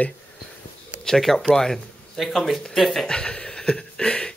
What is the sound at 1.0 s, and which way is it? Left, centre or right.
Speech, centre.